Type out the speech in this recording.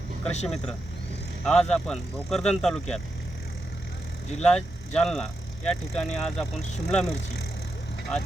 कृषी मित्र, आज आपण भोकरदन तालुक्यात, जिल्हा जालना या ठिकाणी आज आपण शिमला मिरची आज.